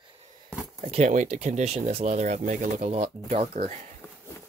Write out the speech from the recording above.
I can't wait to condition this leather up, make it look a lot darker.